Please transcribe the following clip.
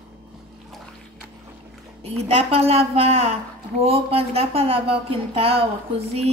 E dá para lavar roupas, dá para lavar o quintal, a cozinha.